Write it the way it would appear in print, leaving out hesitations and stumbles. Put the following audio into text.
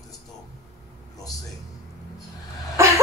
Contestó: "Lo sé".